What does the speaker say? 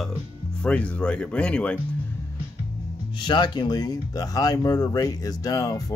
phrases right here. But anyway, shockingly, the high murder rate is down.